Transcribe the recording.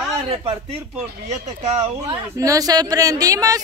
Van a repartir por billete cada uno. Nos sorprendimos.